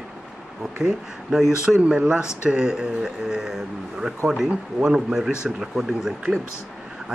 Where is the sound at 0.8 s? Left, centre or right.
Centre.